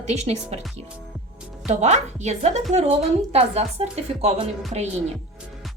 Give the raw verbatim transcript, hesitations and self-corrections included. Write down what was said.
Спиртів. Товар є задекларований та засертифікований в Україні.